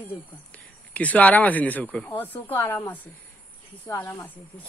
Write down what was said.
কিছু আরাম আছে নি চউখো? ও, চউখো আরাম আছে, কিছু আরাম আছে, কিছু।